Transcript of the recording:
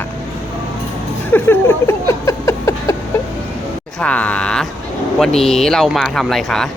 ขา วันนี้เรามาทำอะไรคะ?